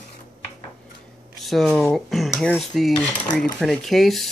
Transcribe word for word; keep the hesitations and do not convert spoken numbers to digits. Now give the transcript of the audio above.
So here's the three D printed case.